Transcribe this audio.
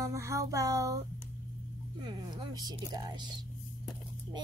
How about, let me see the guys.